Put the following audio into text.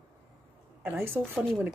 And I so funny when it